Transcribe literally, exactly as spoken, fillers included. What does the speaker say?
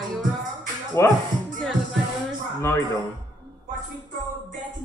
What? His hair look like yours? No, you don't.